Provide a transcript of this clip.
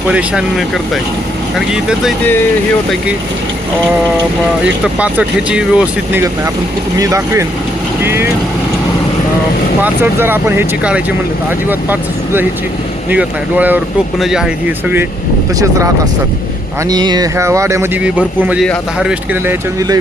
परेशान करताय, कारण की त्यांचं इथे हे होत आहे की एक तर पाचट ह्याची व्यवस्थित निघत नाही. आपण कुठं मी दाखवेन की पाचट जर आपण ह्याची काढायची म्हणलं तर अजिबात पाचटसुद्धा ह्याची निघत नाही. डोळ्यावर टोपणं जे आहेत हे सगळे तसेच राहत असतात. आणि ह्या वाड्यामध्ये बी भरपूर म्हणजे आता हार्वेस्ट केलेल्या ह्याच्यामध्ये लय.